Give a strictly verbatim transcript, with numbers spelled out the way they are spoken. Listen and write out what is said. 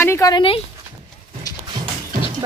করে নেই।